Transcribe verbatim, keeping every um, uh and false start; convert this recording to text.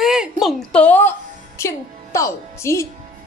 孟德天道极。